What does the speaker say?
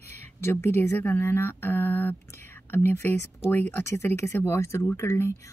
जब भी रेज़र करना है ना, अपने फेस को एक अच्छे तरीके से वॉश ज़रूर कर लें।